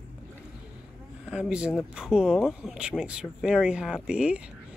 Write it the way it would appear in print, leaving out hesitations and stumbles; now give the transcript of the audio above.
Abby's in the pool, which makes her very happy.